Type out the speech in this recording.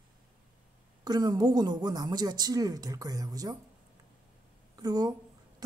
그러면 목은 5고 나머지가 7 될 거예요. 그죠? 그리고.